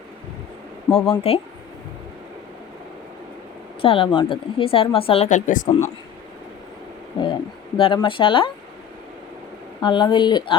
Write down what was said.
వంకాయ చాలా బాగుంటుంది. ఈసారి మసాలా కలిపేసుకుందాం. గరం మసాలా, అల్లం.